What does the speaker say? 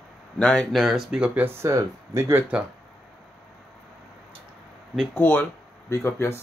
Night Nurse, big up yourself. Negretta. Nicole, big up yourself.